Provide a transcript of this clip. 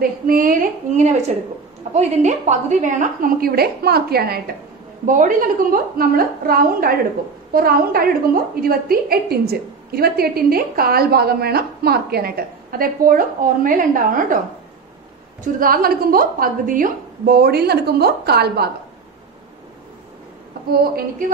നേരെ ഇങ്ങനെ വെച്ചെടുക്കും. അപ്പോൾ ഇതിന്റെ പകുതി വേണം നമുക്കിവിടെ മാർക്ക് ചെയ്യാനായിട്ട്. ബോഡിയിൽ എടുക്കുമ്പോൾ നമ്മൾ റൗണ്ട് ആയിട്ട് എടുക്കും. അപ്പോൾ റൗണ്ട് ആയിട്ട് എടുക്കുമ്പോൾ 28 ഇഞ്ച്, 28-ന്റെ കാൽ ഭാഗം വേണം മാർക്ക് ചെയ്യാനായിട്ട്. അതെപ്പോഴും ഓർമ്മയിൽ ഉണ്ടാവണം കേട്ടോ. ചുരിദാർ നടക്കുമ്പോൾ പകുതിയും ബോഡിയിൽ നടക്കുമ്പോൾ കാൽഭാഗം. അപ്പോ എനിക്ക്